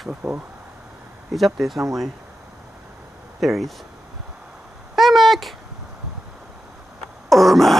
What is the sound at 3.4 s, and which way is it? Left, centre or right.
Speech, centre.